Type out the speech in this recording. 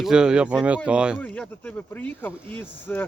Це я З якою пам'ятаю. метою я до тебе приїхав із